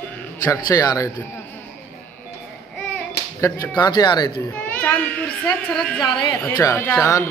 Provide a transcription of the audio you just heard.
छठ से आ रहे थे। कहाँ से आ रहे थे? चांदपुर से चरच जा रहे थे। अच्छा, चांद।